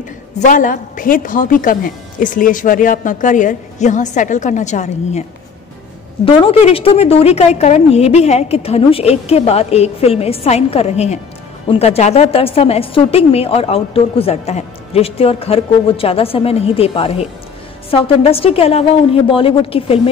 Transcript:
वाला भेदभाव भी कम है, इसलिए ऐश्वर्या अपना करियर यहाँ सेटल करना चाह रही हैं। दोनों के रिश्तों में दूरी का एक कारण ये भी है कि धनुष एक के बाद एक फिल्में साइन कर रहे हैं। उनका ज्यादातर समय शूटिंग में और आउटडोर गुजरता है। रिश्ते और घर को वो ज्यादा समय नहीं दे पा रहे। साउथ इंडस्ट्री के अलावा उन्हें बॉलीवुड की फिल्में।